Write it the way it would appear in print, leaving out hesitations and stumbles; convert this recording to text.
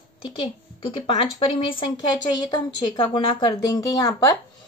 ठीक है, क्योंकि 5 परिमेय संख्याएं चाहिए तो हम 6 का गुणा कर देंगे यहाँ पर।